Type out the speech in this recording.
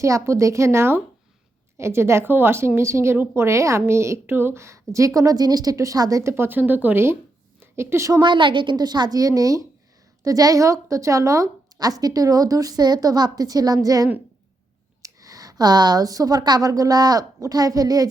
আপু দেখে নাও। এই যে দেখো ওয়াশিং মেশিনের উপরে আমি একটু যে কোনো জিনিসটা একটু সাজাইতে পছন্দ করি, একটু সময় লাগে কিন্তু সাজিয়ে নেই। তো যাই হোক, তো চলো আজকে একটু রোদ উঠছে, তো ভাবতেছিলাম যে সোফার কাভারগুলা উঠায় ফেলি।